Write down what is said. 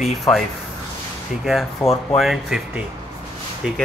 P5, ठीक है, 4.50, ठीक है।